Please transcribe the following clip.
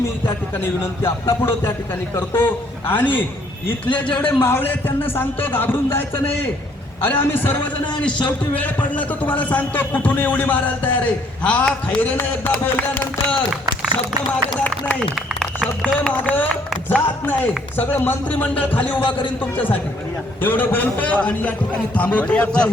मी त्या ठिकाणी विनंती आपला पुढं त्या ठिकाणी करतो. आणि इथले जेवढे मावळे आहेत त्यांना सांगतो, घाबरून जायचं नाही. अरे, आम्ही सर्वजण आहे आणि शेवटी वेळ पडला तर तुम्हाला सांगतो, कुठून उडी मारायला तयार आहे. हा खैरेनं एकदा बोलल्यानंतर शब्द मागे जात नाही, शब्द माग जात नाही. सगळं मंत्रिमंडळ खाली उभा करीन तुमच्यासाठी. एवढं बोलतो आणि या ठिकाणी थांबवतो. जय.